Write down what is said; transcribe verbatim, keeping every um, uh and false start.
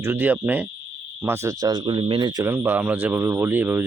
যদি আপনি মাছের চাষগুলি মেনে চলেন বা আমরা যেভাবে বলি এভাবে।